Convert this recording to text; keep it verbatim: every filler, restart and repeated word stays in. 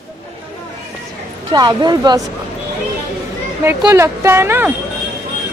Travel bus मेरे को लगता है ना।